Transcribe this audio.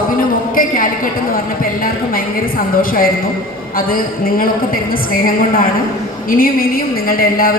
ഒക്കെ കാലിക്കട്ട് എന്ന് പറഞ്ഞപ്പോൾ എല്ലാവർക്കും ഭയങ്കര സന്തോഷമായിരുന്നു. അത് നിങ്ങളൊക്കെ തരുന്ന സ്നേഹം കൊണ്ടാണ്. ഇനിയും ഇനിയും നിങ്ങളുടെ എല്ലാവരും.